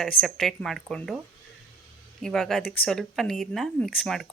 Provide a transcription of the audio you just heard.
Separate ಮಾಡಿಕೊಂಡು ಇವಾಗ ಅದಕ್ಕೆ ಸ್ವಲ್ಪ ನೀರನ್ನ ಮಿಕ್ಸ್ ಮಾಡ್ಕೊಂಡು.